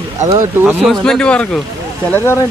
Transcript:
അതോ അമ്യൂസ്മെന്റ് പാർക്കോ? ചിലർ പറയും.